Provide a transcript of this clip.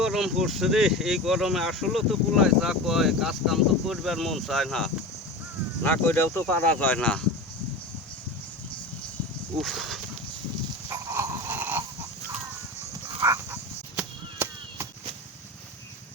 গরম পড়ছে রে, এই গরমে আসলে তো পোলায় যা কয়, কাজ কাম তো করবার মন চায় না, না কইরাও তো পারা যায় না। উফ।